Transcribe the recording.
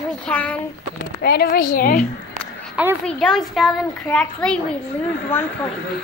We can, right over here. And if we don't spell them correctly, we lose 1 point.